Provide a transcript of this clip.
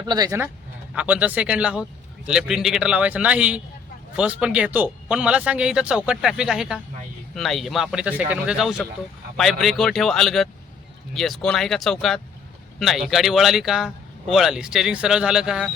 लेफ्टला जायचं ना? आपण तर सेकंडला आहोत. लेफ्ट इंडिकेटर लावायचं नाही. फर्स्ट पण घेतो, पण मला सांग, इथं चौकात ट्रॅफिक आहे का? नाही. नाही. मग आपण इथं सेकंडमध्ये जाऊ शकतो. पाय ब्रेकवर ठेव अलगद. येस. कोण आहे का चौकात? नाही. गाडी वळाली का? वळाली. स्टेअरिंग सरळ झालं का?